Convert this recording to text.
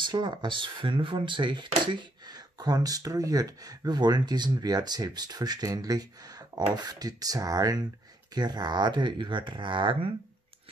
Aus 65 konstruiert. Wir wollen diesen Wert selbstverständlich auf die Zahlen gerade übertragen.